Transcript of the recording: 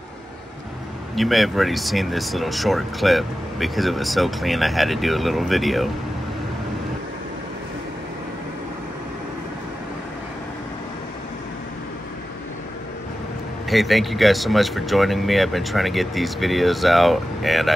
You may have already seen this little short clip because it was so clean I had to do a little video. Hey, thank you guys so much for joining me. I've been trying to get these videos out, and I